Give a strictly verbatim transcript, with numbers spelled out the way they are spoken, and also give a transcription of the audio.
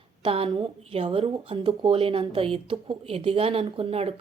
తాను ఎవరూ అందుకోలేనంత ఎత్తుకు ఎదిగాననుకున్నాడు.